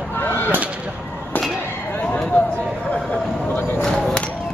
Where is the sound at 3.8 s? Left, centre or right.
Centre.